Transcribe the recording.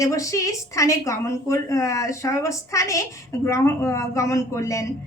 দেবর্ষি স্থানে সর্বস্থানে গমন করলেন।